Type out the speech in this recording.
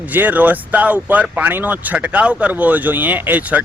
જે રસ્તા ઉપર પાણીનો છંટકાવ કરવો જોઈએ એ.